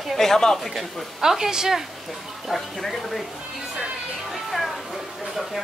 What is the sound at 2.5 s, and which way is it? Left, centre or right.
Speech, centre.